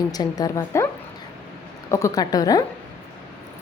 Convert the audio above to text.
తర్వాత ఒక కటోర.